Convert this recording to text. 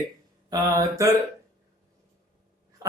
तर.